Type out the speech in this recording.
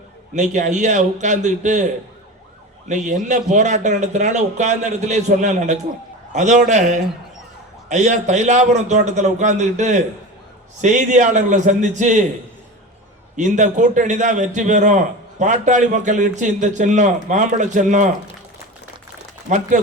இன்னைக்கு ஐயா உட்கார்ந்துக்கிட்டு இன்னைக்கு என்ன போராட்டம் நடத்தினாலும் உட்கார்ந்த இடத்துல சொன்னா நடக்கும். அதோட ஐயா தைலாபுரம் தோட்டத்தில் உட்கார்ந்துக்கிட்டு செய்தியாளர்களை சந்திச்சு இந்த கூட்டணி தான் வெற்றி பெறும், பாட்டாளி மக்கள் கட்சி இந்த சின்னம், மாம்பழ சின்னம், மற்ற